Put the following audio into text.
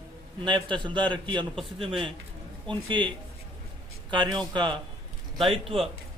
नायब तहसीलदार की अनुपस्थिति में उनके कार्यों का दायित्व।